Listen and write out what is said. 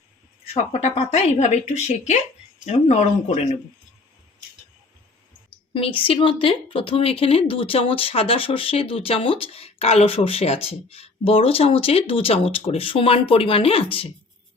সবকটা পাতা এইভাবে একটু সেকে নরম করে নেব। মিক্সির মধ্যে প্রথমে এখানে 2 চামচ সাদা সর্ষে, 2 চামচ কালো সর্ষে আছে, বড় চামচে 2 চামচ করে সমান পরিমাণে আছে।